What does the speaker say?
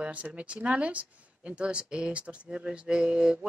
Puedan ser mechinales. Entonces, estos cierres de